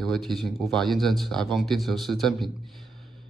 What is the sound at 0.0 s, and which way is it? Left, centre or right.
Speech, centre.